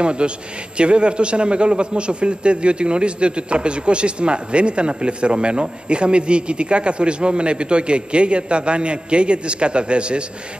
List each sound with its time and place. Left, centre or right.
0.0 s a man's voice: right